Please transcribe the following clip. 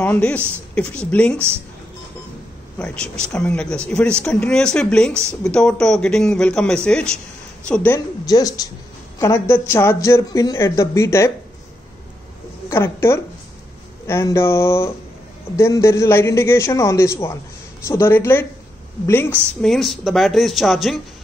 On this, if it blinks, right, it's coming like this. If it is continuously blinks without getting welcome message, so then just connect the charger pin at the B type connector, and then there is a light indication on this one. So the red light blinks means the battery is charging.